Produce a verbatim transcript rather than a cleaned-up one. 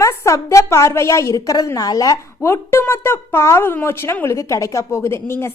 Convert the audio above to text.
சப்த பார்வையா இருக்கிறதுனால ஒட்டுமொத்த பாவ விமோச்சனம் உங்களுக்கு கிடைக்க போகுது. நீங்க.